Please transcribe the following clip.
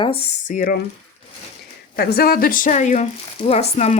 З сиром. Так, взяла до чаю власна.